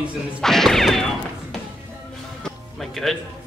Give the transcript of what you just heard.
Using this bag now. Am I good?